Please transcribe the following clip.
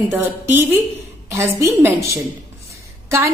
The TV has been mentioned.